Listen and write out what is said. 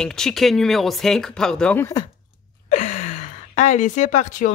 Chicken numéro 5, pardon. Allez, c'est parti.